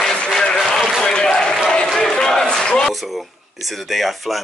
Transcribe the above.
Also, this is the day I fly.